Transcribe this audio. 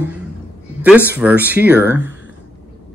This verse here.